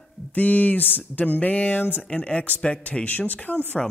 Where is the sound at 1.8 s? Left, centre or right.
Left.